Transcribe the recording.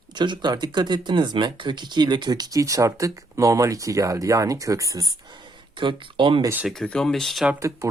Çocuklar dikkat ettiniz mi? Kök 2 ile kök 2'yi çarptık. Normal 2 geldi. Yani köksüz. Kök 15'e kök 15'i çarptık.